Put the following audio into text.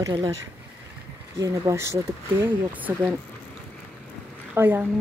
Aralar yeni başladık diye, yoksa ben ayağımın